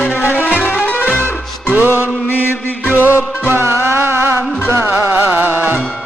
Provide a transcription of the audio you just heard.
Στον ίδιο πάντα.